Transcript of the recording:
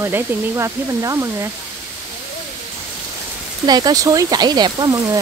Để Tuyền đi qua phía bên đó mọi người. Đây có suối chảy đẹp quá mọi người.